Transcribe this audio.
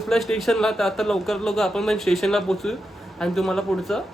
आपल्या स्टेशनला. तर आता लवकर लवकर आपण पण स्टेशनला पोचू आणि तुम्हाला पुढचं.